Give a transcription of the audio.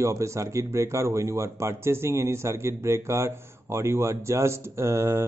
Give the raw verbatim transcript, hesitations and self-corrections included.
Of a circuit breaker when you are purchasing any circuit breaker or you are just uh,